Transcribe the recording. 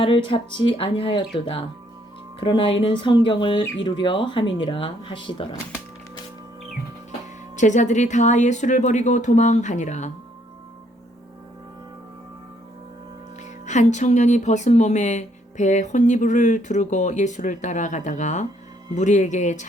나를 잡지 아니하였도다. 그러나 이는 성경을 이루려 함이니라 하시더라. 제자들이 다 예수를 버리고 도망하니라. 한 청년이 벗은 몸에 배에 혼이불을 두르고 예수를 따라가다가 무리에게